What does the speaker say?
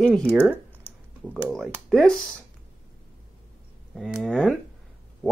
In here. We'll go like this. And